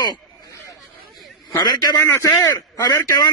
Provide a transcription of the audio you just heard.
A ver qué van a hacer, a ver qué van.